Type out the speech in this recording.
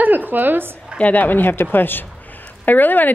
Doesn't close. Yeah, that one you have to push. I really want to